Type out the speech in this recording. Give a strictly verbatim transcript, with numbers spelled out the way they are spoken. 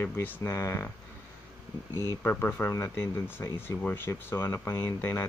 Service na i-perform natin dun sa Easy Worship. So ano pang hihintay natin?